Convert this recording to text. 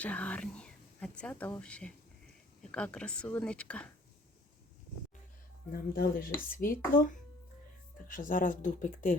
Дуже гарні. А ця то взагалі яка красунечка. Нам дали вже світло, так що зараз буду пекти.